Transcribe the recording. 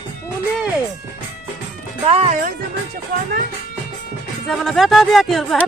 উনি ভাই, ওই যে মানুষ কয় না যে বলে বেটা দিয়া কি করবো?